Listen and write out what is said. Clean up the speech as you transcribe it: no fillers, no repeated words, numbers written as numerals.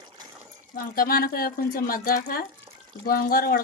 వంకాయ మనకు కొంచెం మగ్గాక గోంగూర.